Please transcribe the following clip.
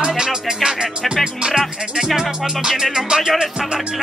Que no te cagues, te pego un raje, te caga cuando vienen los mayores a dar clase.